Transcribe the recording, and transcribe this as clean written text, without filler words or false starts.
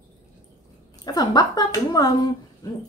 Cái phần bắp đó cũng.